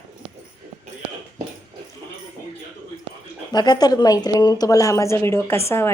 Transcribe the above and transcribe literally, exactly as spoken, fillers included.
बघा तर मैत्रिणी, तुम्हाला हा माझा व्हिडिओ कसा वाटला?